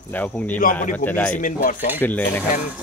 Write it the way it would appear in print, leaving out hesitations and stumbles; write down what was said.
แล้วพรุ่งนี้มาก็จะได้ ขึ้นเลยนะครับ